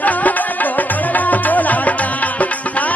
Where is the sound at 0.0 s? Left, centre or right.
Left.